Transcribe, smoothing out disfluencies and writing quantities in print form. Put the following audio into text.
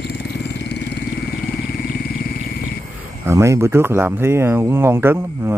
Mấy bữa trước làm thấy cũng ngon trứng.